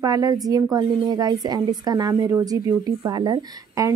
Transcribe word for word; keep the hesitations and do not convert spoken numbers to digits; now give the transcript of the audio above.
Parlour G M colony में है guys and इसका नाम है रोजी beauty parlour. And.